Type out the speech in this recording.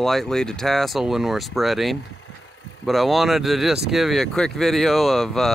Lightly detassel when we're spreading, but I wanted to just give you a quick video of